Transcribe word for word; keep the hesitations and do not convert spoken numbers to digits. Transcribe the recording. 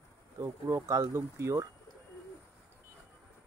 তো পুরো কালদম পিওর।